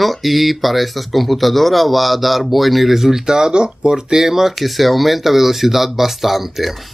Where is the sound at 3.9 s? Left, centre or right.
Centre.